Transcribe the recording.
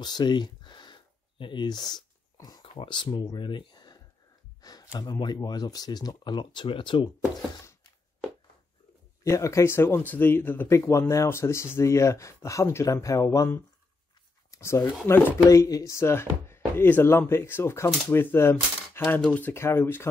See, it is quite small really, and weight wise obviously there's not a lot to it at all. Yeah, okay, so on to the big one now. So this is the 100 amp hour one. So notably it is a lump. It sort of comes with handles to carry, which kind